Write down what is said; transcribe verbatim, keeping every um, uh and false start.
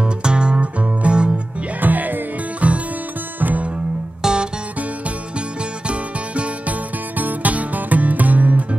Yay!